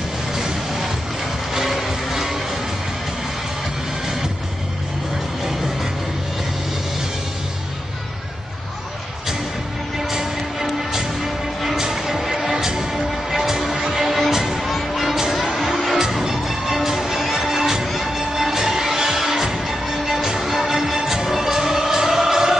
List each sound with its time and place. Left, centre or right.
1.5 s music: centre
10.1 s music: centre
14.7 s music: centre
15.5 s music: centre